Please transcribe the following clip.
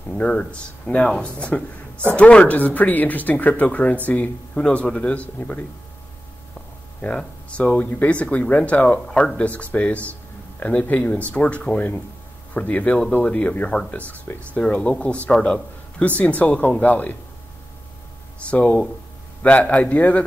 Nerds. Now, Storj is a pretty interesting cryptocurrency. Who knows what it is? Anybody? Yeah? So you basically rent out hard disk space, and they pay you in Storjcoin for the availability of your hard disk space. They're a local startup. Who's seen Silicon Valley? So that idea that